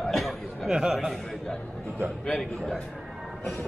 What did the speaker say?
I love this guy. Really great guy. Good guy. Very good guy.